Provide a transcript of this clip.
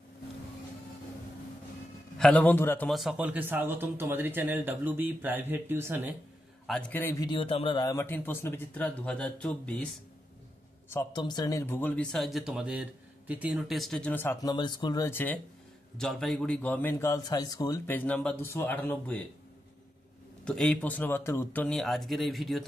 Hello বন্ধুরা, তোমার সকলকে স্বাগতম তোমাদের চ্যানেল WB private টিউশনে। আজকের এই ভিডিওতে আমরা রায়মার্টিন প্রশ্ন বিচিত্রা 2024 সপ্তম শ্রেণীর ভূগোল বিষয় যে তোমাদের তৃতীয় ইউনিট টেস্টের জন্য 7 নম্বর স্কুল রয়েছে Jalpaiguri government girls high school, page number 298। তো এই প্রশ্নপত্রের উত্তর নিয়ে আজকের এই ভিডিওতে।